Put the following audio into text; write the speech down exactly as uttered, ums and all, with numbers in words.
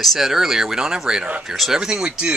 I said earlier, we don't have radar up here, so everything we do